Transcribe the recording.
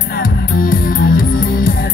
I just can't get.